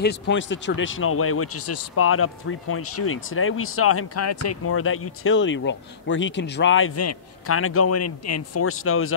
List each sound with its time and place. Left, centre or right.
0.0 s speech: left